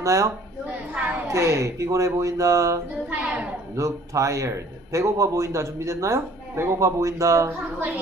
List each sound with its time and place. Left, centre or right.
0.0 s a woman's voice: right
1.3 s a man's voice: right
3.1 s a woman's voice: right
3.7 s a man's voice: right